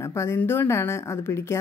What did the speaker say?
അപ്പോൾ അതെന്തുകൊണ്ടാണ് അത് പിടിക്കാതെ?